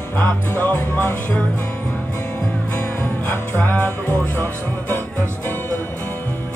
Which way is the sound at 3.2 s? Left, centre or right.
Left.